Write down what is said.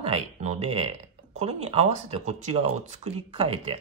ないので、これに合わせてこっち側を作り変えて。